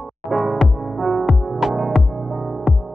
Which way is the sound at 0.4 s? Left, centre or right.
Centre.